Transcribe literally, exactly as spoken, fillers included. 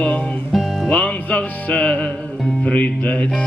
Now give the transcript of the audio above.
Вам за все прийдеться.